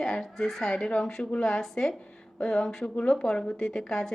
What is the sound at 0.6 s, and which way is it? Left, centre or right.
Speech, centre.